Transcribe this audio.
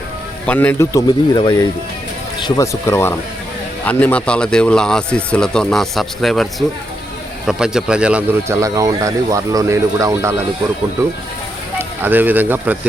12/9/25 శుభ శుక్రవారం. అన్ని మతాల దేవుళ్ళ ఆశీస్సులతో నా సబ్స్క్రైబర్సు, ప్రపంచ ప్రజలందరూ చల్లగా ఉండాలి, వారిలో నేను కూడా ఉండాలని కోరుకుంటూ, అదేవిధంగా ప్రతి